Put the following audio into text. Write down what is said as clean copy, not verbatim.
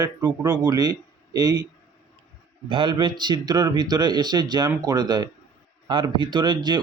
টুকরোগুলি এই ভ্যালভের ছিদ্রর ভিতরে এসে জ্যাম করে দেয়, আর ভিতরের যে।